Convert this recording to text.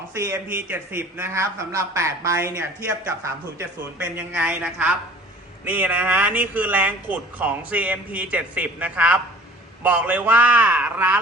CMP 70 นะครับสำหรับ 8 ใบเนี่ยเทียบกับ 3070 เป็นยังไงนะครับ นี่นะฮะ นี่คือแรงขุดของ CMP 70 นะครับ บอกเลยว่าร้าน